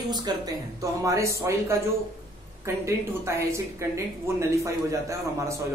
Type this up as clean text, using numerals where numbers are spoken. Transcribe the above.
Use करते हैं तो हमारे सॉइल का जो कंटेंट होता है, एसिड कंटेंट, वो नलीफाई हो जाता है और हमारा सॉइल।